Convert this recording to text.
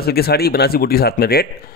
की साड़ी बनारसी बूटी साथ में रेट।